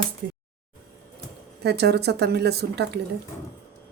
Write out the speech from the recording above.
भाजते. त्याच्यावरच आता मी लसूण टाकलेलं आहे.